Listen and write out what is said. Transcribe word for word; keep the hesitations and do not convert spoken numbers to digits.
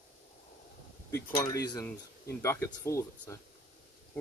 Big quantities and in buckets full of it. So.